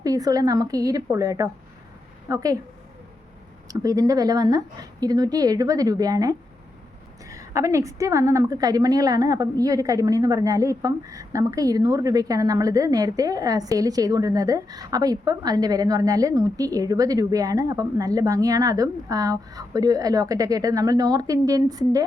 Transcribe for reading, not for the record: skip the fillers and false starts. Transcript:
പീസുകളെ നമുക്ക് ഇരിപ്പുള്ളൂ കേട്ടോ. ഓക്കെ, അപ്പോൾ ഇതിന്റെ വില വന്ന് 270 രൂപയാണ്. അപ്പം നെക്സ്റ്റ് വന്ന് നമുക്ക് കരിമണികളാണ്. അപ്പം ഈ ഒരു കരിമണി എന്ന് പറഞ്ഞാൽ ഇപ്പം നമുക്ക് 200 രൂപയ്ക്കാണ് നമ്മളിത് നേരത്തെ സെയിൽ ചെയ്തുകൊണ്ടിരുന്നത്. അപ്പോൾ ഇപ്പം അതിന്റെ വില എന്ന് പറഞ്ഞാൽ 170 രൂപയാണ്. അപ്പം നല്ല ഭംഗിയാണ് അതും. ഒരു ലോക്കറ്റൊക്കെ ഇട്ട് നമ്മൾ നോർത്ത് ഇന്ത്യൻസിന്റെ.